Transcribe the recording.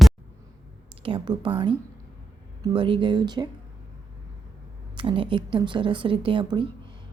કે આપણું પાણી બળી ગયું છે અને એકદમ સરસ રીતે આપણી.